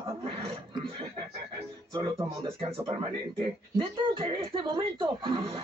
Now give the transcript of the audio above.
Solo toma un descanso permanente. ¡Detente en este momento!